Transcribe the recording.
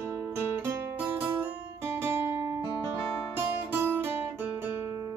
(no speech)